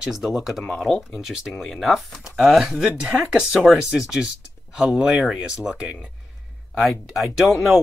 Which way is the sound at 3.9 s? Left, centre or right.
Centre.